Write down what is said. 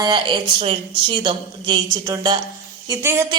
H റഷീദും ജയിച്ചിട്ടുണ്ട്. ഇദ്ദേഹത്തെ.